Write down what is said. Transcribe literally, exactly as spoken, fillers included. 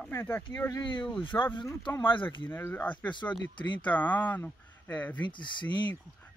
Realmente, aqui hoje os jovens não estão mais aqui, né? As pessoas de trinta anos, é, vinte e cinco,